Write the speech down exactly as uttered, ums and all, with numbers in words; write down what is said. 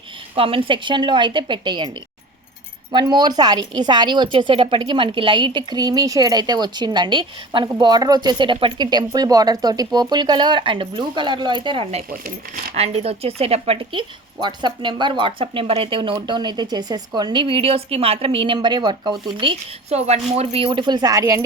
Comment సెక్షన్లో అయితే పెట్టేయండి. One more sari. ఈ శారీ వచ్చేసేటప్పటికి మనకి light creamy shade అయితే వచ్చిందండి. మనకు బార్డర్ వచ్చేసేటప్పటికి టెంపుల్ బార్డర్ తోటి purple colour and blue కలర్లో అయితే రన్ అయిపోతుంది. అండ్ ఇది వచ్చేసేటప్పటికి WhatsApp number. WhatsApp number అయితే నోట్ డౌన్ అయితే చేసేసుకోండి. వీడియోస్కి మాత్రం ఈ నెంబరే వర్క్ అవుతుంది. So one more beautiful sari అండి.